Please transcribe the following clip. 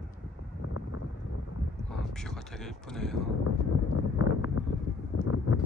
View가 되게 예쁘네요.